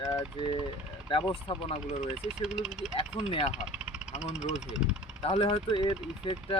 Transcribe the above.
যে ব্যবস্থাপনাগুলো রয়েছে সেগুলো যদি এখন নেওয়া হয় ভাঙন রোধে, তাহলে হয়তো এর ইফেক্টটা।